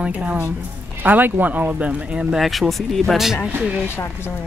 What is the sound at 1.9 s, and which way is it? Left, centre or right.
Speech, centre.